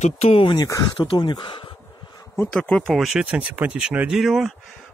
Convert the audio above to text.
Тутовник, тутовник. Вот такое получается симпатичное дерево.